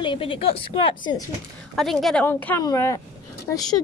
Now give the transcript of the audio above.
But it got scrapped since I didn't get it on camera. I should.